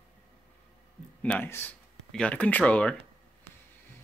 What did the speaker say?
Nice. We got a controller.